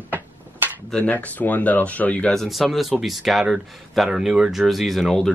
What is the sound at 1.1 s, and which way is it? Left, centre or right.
Speech, left.